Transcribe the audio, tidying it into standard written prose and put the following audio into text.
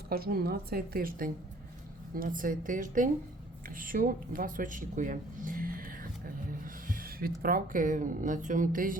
Скажу на цей тиждень. На цей тиждень, що вас очікує. Відправки на цьому тижні.